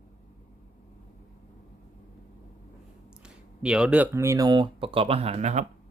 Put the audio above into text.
เดี๋ยวเลือกเมนูประกอบอาหารนะครับ